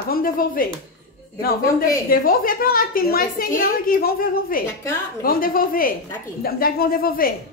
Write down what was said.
Vamos devolver. Não, vamos devolver pra lá, que tem mais 100 gramas aqui. Vamos devolver. Vamos devolver. Daqui. Daqui vamos devolver.